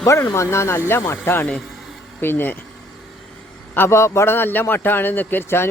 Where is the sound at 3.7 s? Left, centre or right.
Left.